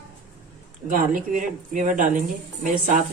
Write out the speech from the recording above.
Garlic भी डालेंगे मेरे साथ।